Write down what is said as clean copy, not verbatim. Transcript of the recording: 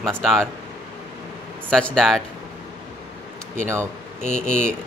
Star such that, you know, AA.